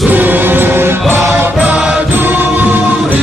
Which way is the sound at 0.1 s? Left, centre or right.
Right.